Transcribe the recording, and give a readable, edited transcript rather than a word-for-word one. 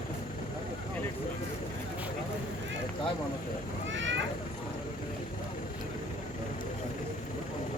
काय माणूस आहे.